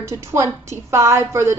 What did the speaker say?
To 25 for the